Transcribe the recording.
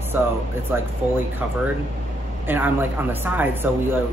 So it's like fully covered, and I'm like on the side, so we like